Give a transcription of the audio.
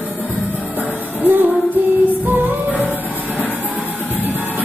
Now I'm